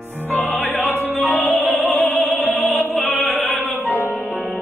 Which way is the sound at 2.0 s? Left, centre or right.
Left.